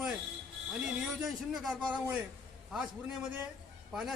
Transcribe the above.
आणि नियोजन शून्य कारभारामुळे आज पूर्णेमध्ये पाण्या.